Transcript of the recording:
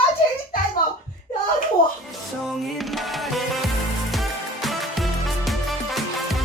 재밌다 이거. 야, 좋아.